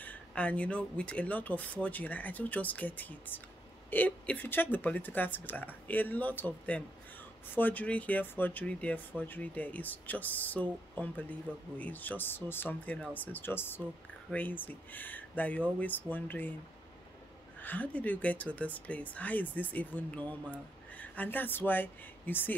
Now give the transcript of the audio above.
And you know, with a lot of forging, I don't just get it. If you check the political space, a lot of them, forgery here, forgery there, forgery there. It's just so unbelievable. It's just so something else. It's just so crazy that you're always wondering, how did you get to this place? How is this even normal? And that's why you see